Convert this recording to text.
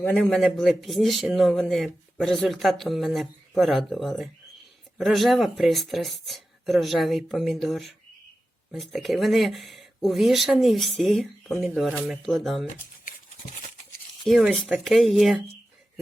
Вони в мене були пізніші, але вони результатом мене порадували. Рожева пристрасть, рожевий помідор. Ось такий. Вони увішані всі помідорами, плодами. І ось таке є.